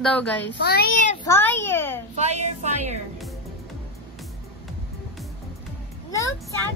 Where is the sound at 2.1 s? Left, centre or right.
Centre.